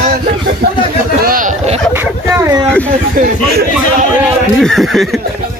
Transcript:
क्या है यार?